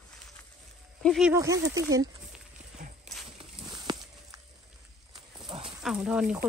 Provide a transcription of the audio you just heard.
พี่ๆ บ่าวเคนสติ๊กเห็น อ้าว ดอนนี่คน